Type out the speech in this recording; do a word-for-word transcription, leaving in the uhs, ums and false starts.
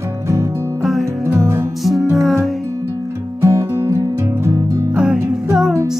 Are you alone tonight? Are you lonesome?